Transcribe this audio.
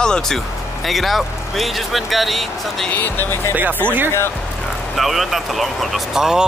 Up to? Hanging out? We just went and got to eat something to eat, and then we came. They got food here? Yeah. No, we went down to Longhorn just. Oh.